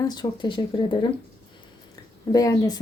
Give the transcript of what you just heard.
Çok teşekkür ederim. Beğendiyseniz.